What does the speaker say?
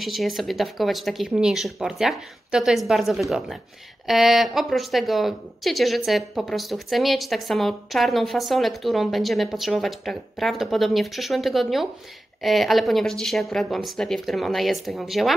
Musicie je sobie dawkować w takich mniejszych porcjach, to to jest bardzo wygodne. Oprócz tego ciecierzycę po prostu chcę mieć, tak samo czarną fasolę, którą będziemy potrzebować prawdopodobnie w przyszłym tygodniu, ale ponieważ dzisiaj akurat byłam w sklepie, w którym ona jest, to ją wzięłam.